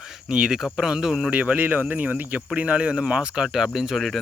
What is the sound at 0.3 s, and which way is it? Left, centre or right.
Speech, centre.